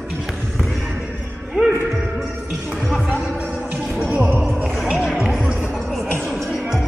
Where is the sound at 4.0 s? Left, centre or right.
Right.